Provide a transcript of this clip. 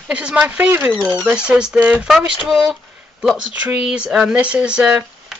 This is my favourite wall. This is the forest wall, lots of trees, and this is a